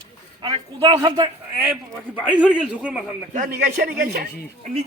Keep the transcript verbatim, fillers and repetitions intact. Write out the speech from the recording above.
আরে কোদাল খানটা এ বাড়ি ধরে গেল ঝোঁকের মাথার নাকি? নিগাইছে নিগাইছে।